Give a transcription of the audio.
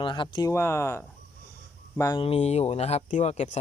นะครับที่ว่า บางมีอยู่นะครับ ที่ว่าเก็บ